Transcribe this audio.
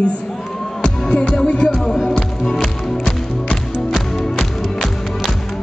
Okay, there we go.